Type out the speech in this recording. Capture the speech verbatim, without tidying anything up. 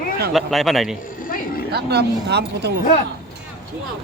ไล่ปานไหนนี่ ถามถามคนทั้งหมด.